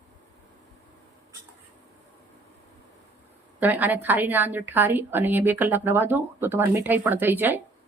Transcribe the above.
તમે આને થાળીના અંદર ઠારી અને 2 કલાક રવા દો તો તમારી મીઠાઈ પણ થઈ જાય.